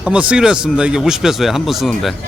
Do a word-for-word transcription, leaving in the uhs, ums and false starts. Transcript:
한번 쓰기로 했습니다. 이게 오십 페소에 한 번 쓰는데.